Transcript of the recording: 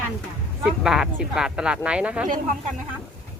10 บาท 10 บาทตลาดไหนนะคะ เรียนพร้อมกันไหมคะ?